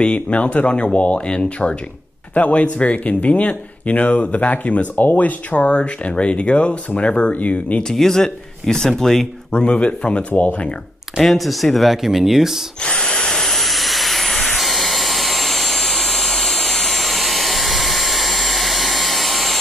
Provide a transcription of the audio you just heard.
Be mounted on your wall and charging. That way it's very convenient. You know the vacuum is always charged and ready to go, so whenever you need to use it, you simply remove it from its wall hanger. And to see the vacuum in use,